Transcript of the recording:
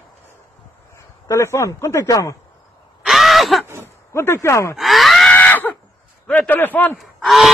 Telefon, cum te cheamă? Cum te cheamă? Vrei telefon?